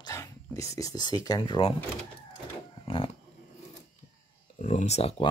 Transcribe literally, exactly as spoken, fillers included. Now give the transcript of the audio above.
This is the second room. Nga room sa ako.